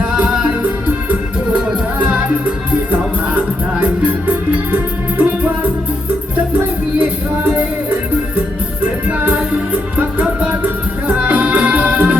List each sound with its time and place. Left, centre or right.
4.7 s music: right
9.0 s music: right